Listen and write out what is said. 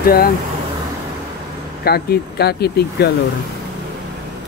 Ada kaki tiga lur.